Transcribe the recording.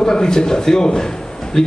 Per l'accettazione.